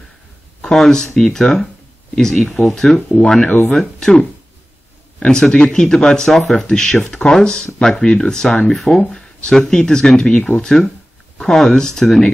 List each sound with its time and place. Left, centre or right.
0.6 s speech: centre
2.4 s speech: centre
2.7 s speech: centre
5.2 s speech: centre